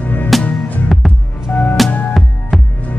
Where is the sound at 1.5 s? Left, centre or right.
Left.